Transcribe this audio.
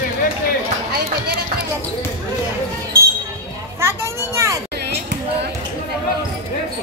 A defender, Andrés. ¡Saquen, niñas!